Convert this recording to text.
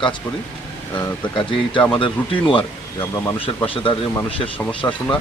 কাজ করি। তো কাজে এইটা আমাদের রুটিন ওয়ার্ক যে আমরা মানুষের পাশে দাঁড়িয়ে মানুষের সমস্যা শোনা।